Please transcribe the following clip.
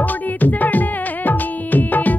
घोड़ी चढ़े।